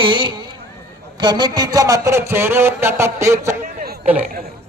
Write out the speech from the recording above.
कमिटीच्या मात्र चेहऱ्यावर आता तेच केलंय.